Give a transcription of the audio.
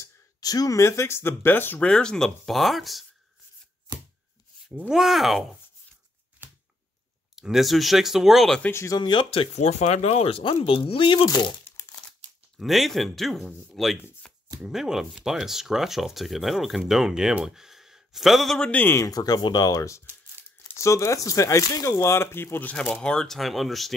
Two mythics, the best rares in the box? Wow. Nissa Shakes the World. I think she's on the uptick, $4 or $5. Unbelievable. Nathan, dude, like, you may want to buy a scratch-off ticket. I don't condone gambling. Feather the Redeemed for a couple of dollars. So that's the thing. I think a lot of people just have a hard time understanding.